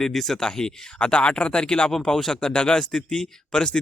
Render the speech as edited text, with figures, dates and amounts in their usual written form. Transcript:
दिसत आहे. आता 18 तारखेला आपण पाहू शकता ढगाळ स्थिती परिस्थिती.